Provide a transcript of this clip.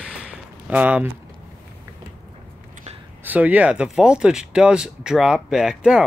So yeah, the voltage does drop back down.